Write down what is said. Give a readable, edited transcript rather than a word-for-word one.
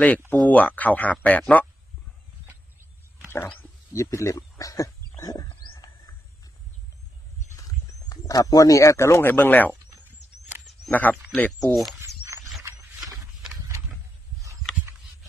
เลขปู่อะเข้า 58 เนาะ เอา หยิบผิดเล่ม ครับ งวดนี้แอดก็ลงให้เบิ่งแล้วนะครับ เลขปู่